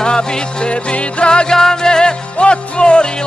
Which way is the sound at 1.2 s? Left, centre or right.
Left.